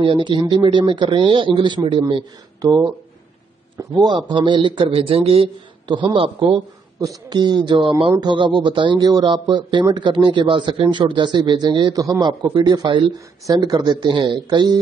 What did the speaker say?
यानी कि हिंदी मीडियम में कर रहे हैं या इंग्लिश मीडियम में, तो वो आप हमें लिख कर भेजेंगे तो हम आपको उसकी जो अमाउंट होगा वो बताएंगे। और आप पेमेंट करने के बाद स्क्रीनशॉट जैसे ही भेजेंगे तो हम आपको PDF file send कर देते हैं। कई